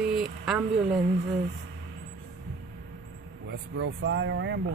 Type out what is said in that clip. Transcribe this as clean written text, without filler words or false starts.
Ambulances. Westboro Fire Ambulance.